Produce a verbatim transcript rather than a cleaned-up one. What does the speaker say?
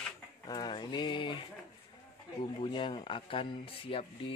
Nah, ini bumbunya yang akan siap di.